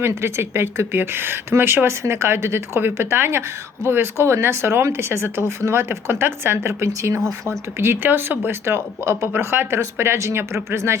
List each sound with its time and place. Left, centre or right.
0.0 s speech: right
7.8 s speech: right